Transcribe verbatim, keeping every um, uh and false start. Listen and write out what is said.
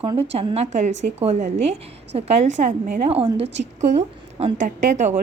ಚೆನ್ನಾಗಿ ಕಲಸಿ ಕೋಲಲ್ಲಿ. ಸೊ ಕಲಸಾದ್ಮೇಲೆ ಒಂದು ಚಿಕ್ಕದು ಒಂದು ತಟ್ಟೆ ತೊಗೊಳ್ಳಿ.